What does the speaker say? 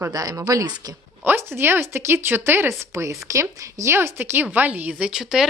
Складаємо валізки. Ось тут є ось такі чотири списки, є ось такі валізи, чотири.